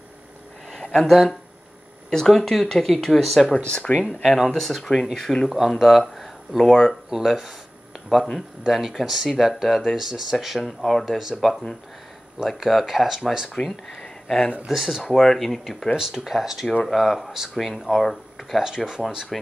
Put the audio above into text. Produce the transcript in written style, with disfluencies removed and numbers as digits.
And then it's going to take you to a separate screen, and on this screen, if you look on the lower left button, then you can see that there's a section or there's a button like cast my screen, and this is where you need to press to cast your screen or to cast your phone screen.